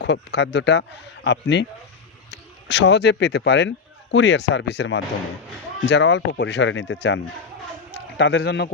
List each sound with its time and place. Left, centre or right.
0.0 s a man's voice: left
8.2 s a man's voice: left